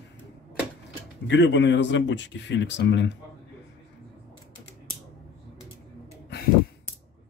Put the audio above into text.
Гребаные разработчики Philips, блин.